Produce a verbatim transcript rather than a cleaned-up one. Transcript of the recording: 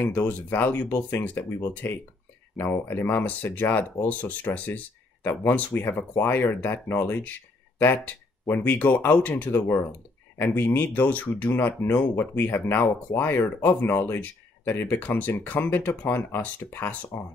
Those valuable things that we will take. Now, Al-Imam al-Sajjad also stresses that once we have acquired that knowledge, that when we go out into the world and we meet those who do not know what we have now acquired of knowledge, that it becomes incumbent upon us to pass on.